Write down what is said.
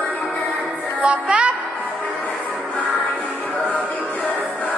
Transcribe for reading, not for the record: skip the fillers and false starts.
Lock back.